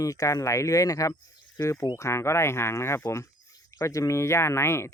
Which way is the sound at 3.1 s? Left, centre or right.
Left.